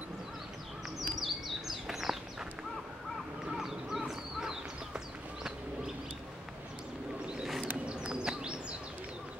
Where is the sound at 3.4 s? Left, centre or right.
Centre.